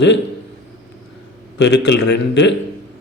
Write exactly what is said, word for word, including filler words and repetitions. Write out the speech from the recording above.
பெருக்கல் ரெண்டு.